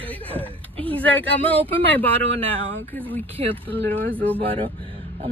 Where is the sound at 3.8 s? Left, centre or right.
Centre.